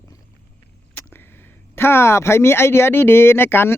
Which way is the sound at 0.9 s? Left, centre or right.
Left.